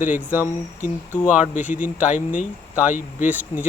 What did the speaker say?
Exam কিন্তু আর বেশি দিন টাইম নেই, তাই বেস্ট নিজের।